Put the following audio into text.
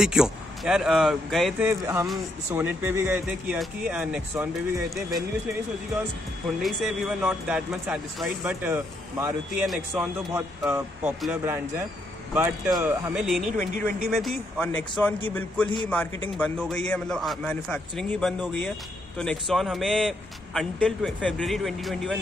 क्यों? यार गए थे हम सोनेट पे भी गए थे किया की एंड नेक्सॉन पे भी गए थे। वेन्यू इसलिए नहीं सोची because Hyundai से we were not that much satisfied, but Maruti and Nexon तो बहुत पॉपुलर ब्रांड्स हैं। बट हमें लेनी 2020 में थी और नेक्सॉन की बिल्कुल ही मार्केटिंग बंद हो गई है, मतलब मैन्युफैक्चरिंग ही बंद हो गई है। तो नेक्सॉन हमें अंटिल फरवरी 2021।